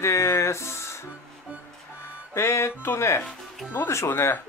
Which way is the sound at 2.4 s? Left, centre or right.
Left.